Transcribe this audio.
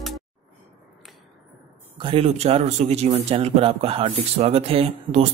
घरेलू उपचार और सुखी जीवन चैनल पर आपका हार्दिक स्वागत है। दोस्तों।